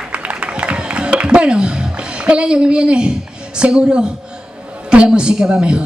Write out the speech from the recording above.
Bueno, el año que viene seguro que la música va mejor.